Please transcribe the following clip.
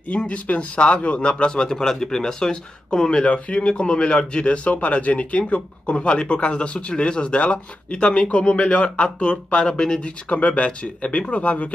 Indispensável na próxima temporada de premiações, como melhor filme, como melhor direção para Jane Campion, como eu falei, por causa das sutilezas dela, e também como melhor ator para Benedict Cumberbatch. É bem provável que